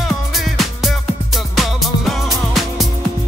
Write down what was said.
All he left us was alone.